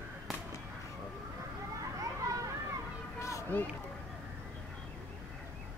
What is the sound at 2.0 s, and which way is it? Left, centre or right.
Children playing, right.